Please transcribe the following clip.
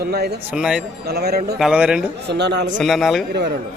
05 05 42 42 04 04 22.